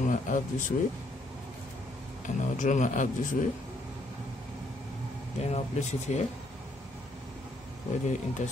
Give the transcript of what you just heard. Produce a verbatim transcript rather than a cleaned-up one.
My arc this way, and I'll draw my arc this way. Then I'll place it here where they intersect.